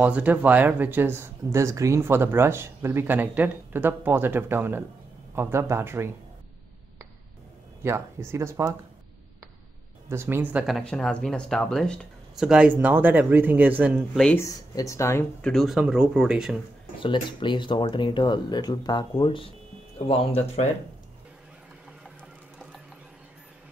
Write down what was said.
Positive wire, which is this green for the brush, will be connected to the positive terminal of the battery. Yeah, you see the spark? This means the connection has been established. So guys, now that everything is in place, it's time to do some rope rotation. So let's place the alternator a little backwards, wound the thread.